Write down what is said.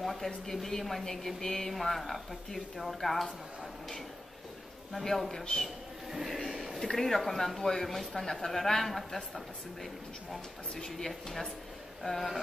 Moters gebėjimą, negebėjimą patirti orgazmą, pavyzdžiui. Na vėlgi aš tikrai rekomenduoju ir maisto netoleravimo testą pasidaryti žmogui, pasižiūrėti, nes.